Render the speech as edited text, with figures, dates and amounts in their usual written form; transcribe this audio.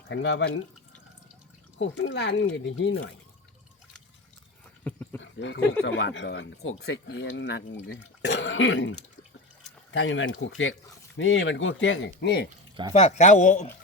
คันว่ามัน โคกสังลานก็ดีหน่อย โคกสวัสดดอนโคกเซ็กเอียงหนัก ถ้ามีมันคุกเซ็กนี่มันคุกเซ็กนี่ฝากสาวโอ